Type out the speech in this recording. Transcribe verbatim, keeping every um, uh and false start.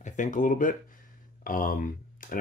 I think, a little bit. Um, and